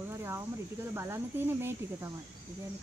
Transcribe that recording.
හරි ආවම රිටිගල බලන්න තියෙන්නේ මේ ටික තමයි. ඒ කියන්නේ.